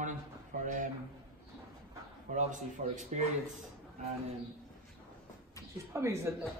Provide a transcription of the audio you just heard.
Morning for obviously for experience, and she's probably